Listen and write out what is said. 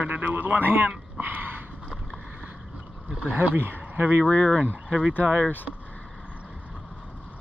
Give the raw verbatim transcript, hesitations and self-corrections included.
Hard to do with one hand. With the heavy, heavy rear and heavy tires.